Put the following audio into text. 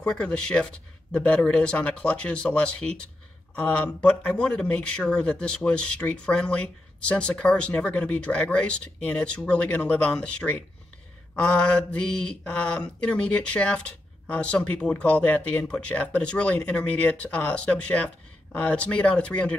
Quicker the shift, the better it is on the clutches, the less heat. But I wanted to make sure that this was street friendly, since the car is never going to be drag raced and it's really going to live on the street. The intermediate shaft, some people would call that the input shaft, but it's really an intermediate stub shaft. It's made out of 300